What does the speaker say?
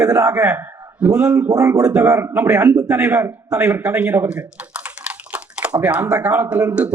எதிராக முதல் குரல் கொடுத்தவர் நம்முடைய அன்பு தலைவர், தலைவர் கலைஞர் அவர்கள். அப்படி அந்த காலத்திலிருந்து.